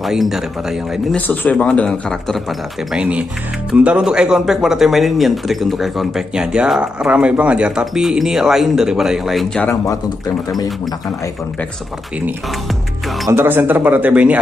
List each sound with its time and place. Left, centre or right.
0.2 s speech: centre
1.2 s speech: left
1.5 s speech: left
1.9 s a man's voice: centre
3.0 s speech: right
4.0 s speech: centre
6.3 s speech: right
7.8 s speech: centre
13.4 s speech: right
13.8 s speech: right